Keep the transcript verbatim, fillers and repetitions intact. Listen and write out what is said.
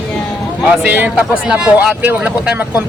O, si tapos na po. Ate, wag na po tayo mag